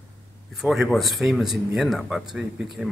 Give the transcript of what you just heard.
Before he was famous in Vienna, but he became